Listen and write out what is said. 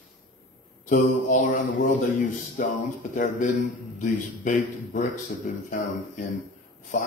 So all around the world they use stones, but there have been these baked bricks have been found in 5.